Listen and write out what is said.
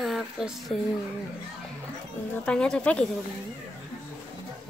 Pengen.